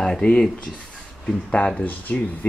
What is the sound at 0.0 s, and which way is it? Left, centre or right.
Speech, centre.